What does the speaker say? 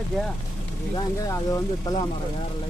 இதுதாங்க. அது வந்து பலா மரம் வேறு.